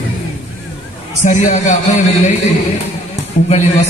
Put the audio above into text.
சரியாக அமையவில்லை. உங்களின்.